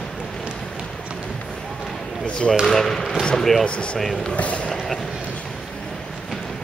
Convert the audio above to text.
This is why I love it. Somebody else is saying it.